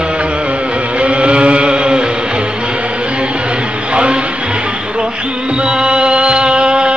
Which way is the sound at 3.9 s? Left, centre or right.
Right.